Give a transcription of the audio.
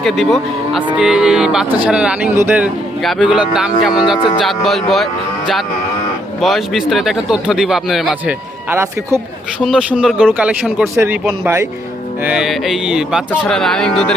দিব। আজকে এই বাচ্চা ছাড়া রানিং দুধের গাভীগুলোর দাম কেমন যাচ্ছে, জাত বয়স বিস্তারিত একটা তথ্য দিব আপনাদের মাঝে। আর আজকে খুব সুন্দর সুন্দর গরু কালেকশন করছে রিপন ভাই। এই বাচ্চা ছাড়া রানিং দুধের।